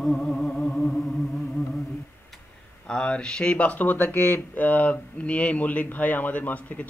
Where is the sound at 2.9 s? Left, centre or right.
Centre.